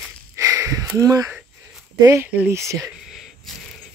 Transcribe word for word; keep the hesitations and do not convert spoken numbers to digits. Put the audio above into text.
Uma delícia.